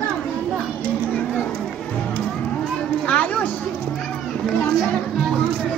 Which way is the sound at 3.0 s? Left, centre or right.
Left.